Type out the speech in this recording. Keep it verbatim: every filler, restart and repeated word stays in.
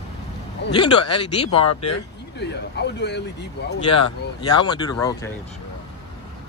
You can do an L E D bar up there. Yeah, you can do it, yeah. I would do an L E D bar. I wouldn't Yeah. Yeah, I wouldn't do the roll cage.